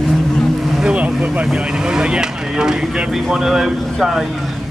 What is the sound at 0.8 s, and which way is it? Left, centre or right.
Vehicle, centre.